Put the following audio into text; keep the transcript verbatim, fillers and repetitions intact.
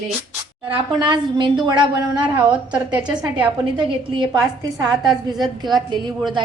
तर आपण आज मेंदू वडा बनवणार आहोत. तर त्याच्यासाठी आपण इथं घेतली आहे पाच ते सहा तास भिजत घातलेली उडदा.